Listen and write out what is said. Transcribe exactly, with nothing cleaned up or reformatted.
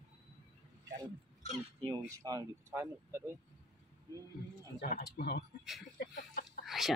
ខ្ញុំឆ្ងល់ឆ្ងល់ទៅអុយ ចាអាចមក។